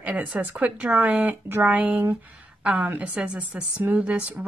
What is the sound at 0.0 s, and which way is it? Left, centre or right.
A woman's voice, right.